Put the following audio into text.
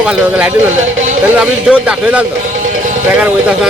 घातलो, लायटीन घातलो, तेन्ना आपली ज्योत दाखयतालो तो ट्रॅकार वयता आसतना.